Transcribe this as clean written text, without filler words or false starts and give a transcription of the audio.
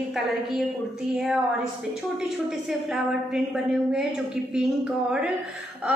colour की ये कुर्ती है और इस पे छोटे छोटे से फ्लावर प्रिंट बने हुए हैं जो कि पिंक और